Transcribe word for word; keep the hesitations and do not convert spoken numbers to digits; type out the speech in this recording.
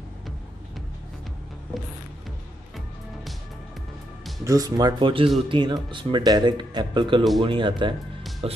जो smart watches होती है ना, उसमें डायरेक्ट एप्पल का लोगो नहीं आता है।